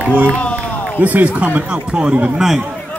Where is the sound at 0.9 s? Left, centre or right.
Right.